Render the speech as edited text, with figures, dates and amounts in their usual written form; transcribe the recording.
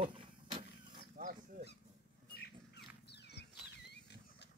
بس.